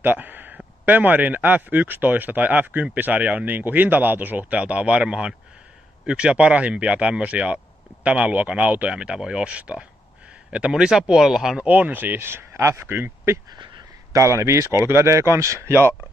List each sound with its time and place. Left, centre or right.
0.0 s a sound: right
0.8 s speech: right; by 11.6 s centre
11.6 s speech: right
12.8 s speech: right
15.1 s speech: right